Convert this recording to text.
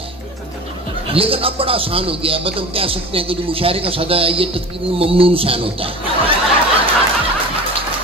लेकिन अब बड़ा आसान हो गया है। बस हम कह सकते हैं कि जो मुशायरे का सदर है ये तकरीबन ममनून हुसैन होता है।